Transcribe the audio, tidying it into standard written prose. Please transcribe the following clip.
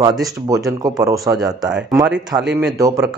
स्वादिष्ट भोजन को परोसा जाता है। हमारी थाली में दो प्रकार।